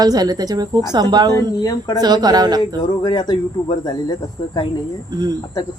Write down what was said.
झालं, त्याच्यामुळे खूप आता कसं सांभाळून नियम कडक सगळं करावं लागतं. म्हणजे घरोघरी आता युट्यूबर झालेले आहेत, असं काही नाहीये. आता कसं.